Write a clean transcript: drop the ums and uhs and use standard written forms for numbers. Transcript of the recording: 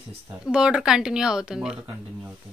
ఇస్తారు. Border continue అవుతుంది. Border continue అవుతుంది.